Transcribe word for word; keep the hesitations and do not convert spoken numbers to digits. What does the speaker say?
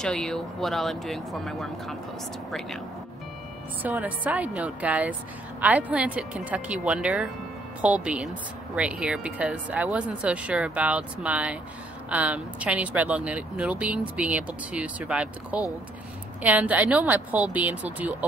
Show you what all I'm doing for my worm compost right now. So on a side note, guys, I planted Kentucky Wonder pole beans right here because I wasn't so sure about my um, Chinese red long noodle beans being able to survive the cold. And I know my pole beans will do